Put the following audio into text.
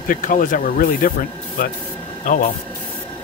Pick colors that were really different, but oh well.